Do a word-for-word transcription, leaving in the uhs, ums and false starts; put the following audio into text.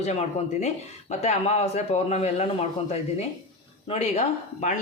ಪೂಜೆ ಮಾಡ್ಕೊತೀನಿ. ಮತ್ತು ಅಮಾವಾಸ್ಯೆ, ಪೌರ್ಣಮಿ ಎಲ್ಲನೂ ಮಾಡ್ಕೊತಾ ಇದ್ದೀನಿ. ನೋಡಿ, ಈಗ ಬಾಣಲೆ.